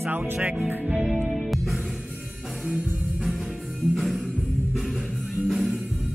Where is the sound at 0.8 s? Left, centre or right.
Centre.